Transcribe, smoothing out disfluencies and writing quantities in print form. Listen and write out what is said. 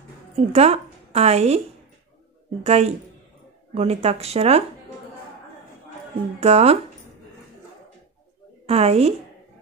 ಗ ಐ ಗೈ. ಗುಣಿತಾಕ್ಷರ ಗ ಐ.